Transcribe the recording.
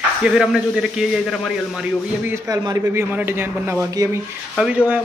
ये फिर हमने जो दे रखी है, ये इधर हमारी अलमारी होगी। अभी इस पर अलमारी पे भी हमारा डिजाइन बनना बाकी है। अभी जो है।